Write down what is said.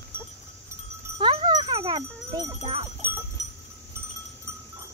Why had that big dog?